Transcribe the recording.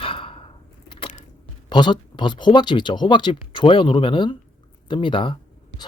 버섯, 호박즙 있죠. 호박즙 좋아요 누르면은 뜹니다.